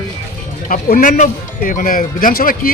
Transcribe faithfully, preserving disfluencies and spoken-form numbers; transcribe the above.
Up- অন্যান্য এ, মানে বিধানসভা কি?